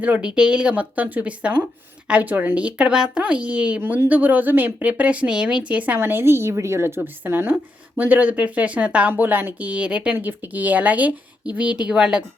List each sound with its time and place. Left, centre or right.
0.0 s a woman's voice: centre